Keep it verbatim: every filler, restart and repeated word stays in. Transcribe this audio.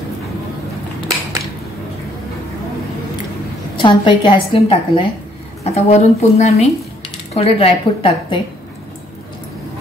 छानपैकी आईस्क्रीम टाकलंय. आता वरून पुन्हा मी थोडे ड्रायफ्रूट टाकते.